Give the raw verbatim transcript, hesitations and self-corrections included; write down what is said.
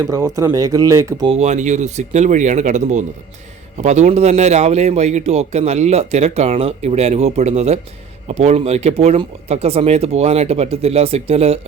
പ്രവർത്തന മേഖലയിലേക്ക് പോകുവാൻ ഈ ഒരു സിഗ്നൽ വഴിയാണ് കടന്നു പോകുന്നത്. അപ്പോൾ അതുകൊണ്ട് തന്നെ രാവിലെയും വൈകിട്ടും ഒക്കെ നല്ല തിരക്കാണ് ഇവിടെ അനുഭവപ്പെടുന്നത്. അപ്പോൾ മിക്കപ്പോഴും തക്ക സമയത്ത് പോകാനായിട്ട് പറ്റത്തില്ല. സിഗ്നൽ.